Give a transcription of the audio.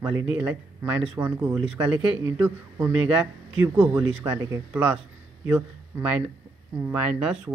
मैले नि यसलाई minus वानको whole square लेखेँ into omega क्युबको whole square लेखेँ, plus यो माइनस।